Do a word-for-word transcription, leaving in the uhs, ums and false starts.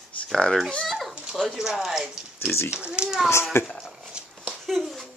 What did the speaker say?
Skylar's Close your eyes. Dizzy.